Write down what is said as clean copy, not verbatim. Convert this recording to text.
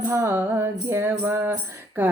ಭಾಗ್ಯವ.